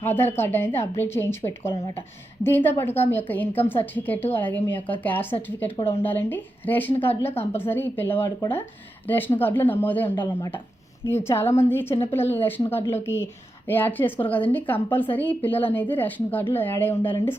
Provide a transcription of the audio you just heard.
Aadhaar card అనేది update చేయించి పెట్టుకోవాలన్నమాట. దీంతో పాటుగా మీ యొక్క ఇన్కమ్ సర్టిఫికేట్, అలాగే మీ యొక్క క్యాస్ట్ సర్టిఫికేట్ కూడా ఉండాలండి. రేషన్ కార్డులో కంపల్సరీ పిల్లవాడు కూడా రేషన్ కార్డులో నమోదై ఉండాలన్నమాట. ఇది చాలామంది చిన్నపిల్లలు రేషన్ కార్డులోకి యాడ్ చేసుకోరు కదండి. కంపల్సరీ పిల్లలు అనేది రేషన్ కార్డులో యాడ్ అయి ఉండాలండి.